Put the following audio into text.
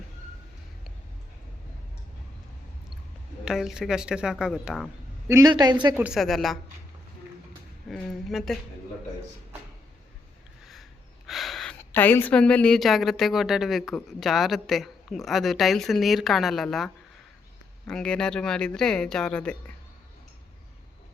ಟೈಲ್ಸಿಗೆ ಅಷ್ಟೇ ಸಾಕಾಗುತ್ತಾ? ಇಲ್ಲೂ ಟೈಲ್ಸೇ ಕುಡ್ಸೋದಲ್ಲ? ಮತ್ತೆ? ಎಲ್ಲ ಟೈಲ್ಸ್. ಟೈಲ್ಸ್ ಬಂದಮೇಲೆ ನೀವು ಜಾಗ್ರತೆಗೆ ಓಡಾಡಬೇಕು, ಜಾರುತ್ತೆ ಅದು. ಟೈಲ್ಸಲ್ಲಿ ನೀರು ಕಾಣಲ್ಲಲ್ಲ, ಹಂಗೇನಾದ್ರು ಮಾಡಿದರೆ ಜಾರೋದೆ.